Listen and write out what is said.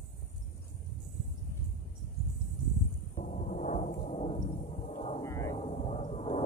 All right.